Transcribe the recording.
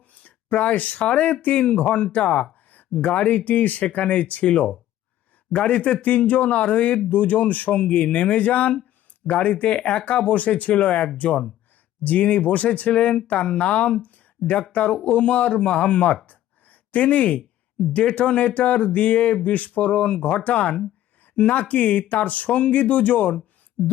প্রায় 3.5 ঘন্টা গাড়িটি সেখানে ছিল। গাড়িতে তিনজন আরোহীর দুজন সঙ্গী নেমে যান। গাড়িতে একা বসেছিল একজন। যিনি বসেছিলেন তার নাম ডাক্তার উমর মোহাম্মদ। তিনি ডেটোনেটর দিয়ে বিস্ফোরণ ঘটান, নাকি তার সঙ্গী দুজন।